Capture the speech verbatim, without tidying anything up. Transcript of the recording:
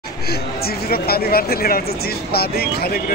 Chips र पानी मात्रै लिएर आउँछ, चिप्स पानी खानेकुरा।